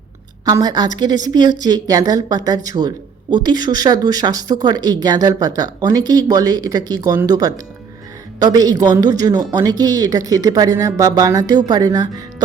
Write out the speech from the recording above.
আমার আজকের রেসিপি হচ্ছে গ্যাঁদাল পাতার ঝোল। অতি সুস্বাদু স্বাস্থ্যকর এই গ্যাঁদাল পাতা। অনেকেই বলে এটা কি গন্ধ পাতা, তবে এই গন্ধর জন্য অনেকেই এটা খেতে পারে না বা বানাতেও পারে না।